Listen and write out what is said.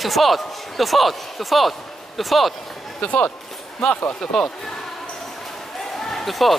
Sofort, sofort, sofort, sofort, sofort. Mach was, sofort. Sofort.